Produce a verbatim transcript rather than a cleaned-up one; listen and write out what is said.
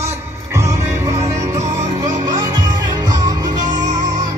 आने वाले दौर को बनाए।